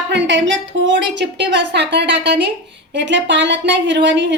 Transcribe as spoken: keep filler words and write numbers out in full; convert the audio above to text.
आपण टाइमला थोडी चिपटी भर साखर टाकानी, એટલે પાલકના हिरवानी.